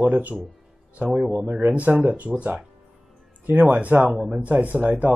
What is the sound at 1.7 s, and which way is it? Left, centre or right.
Speech, right.